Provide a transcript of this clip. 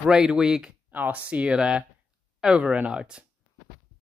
Great week. I'll see you there. Over and out.